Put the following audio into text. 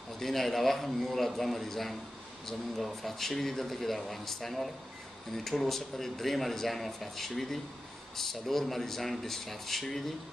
او دې نه علاوه هم نوره دوه مریضان زمونږ وفات شوي دي دلته کې د افغانستان والا، یعنی ټول اوسه پورې درې مریضان وفات شوي دي، څلور مریضان ډسچارج شوي دي.